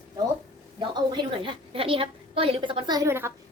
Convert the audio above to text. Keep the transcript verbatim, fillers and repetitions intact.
เดี๋ยวเดี๋ยวเอามาให้ดูหน่อยนะนะฮะนี่ครับก็อย่าลืมเป็นสปอนเซอร์ให้ด้วยนะครับ